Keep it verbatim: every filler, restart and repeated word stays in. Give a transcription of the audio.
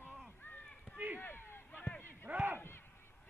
Bravo!